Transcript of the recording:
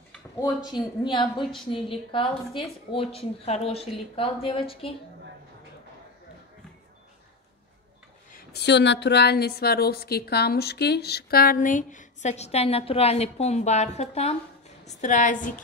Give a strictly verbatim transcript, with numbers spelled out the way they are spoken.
Очень необычный лекал здесь, очень хороший лекал, девочки. Все натуральные сваровские камушки, шикарные. Сочетание натуральный пом бархатом, стразики.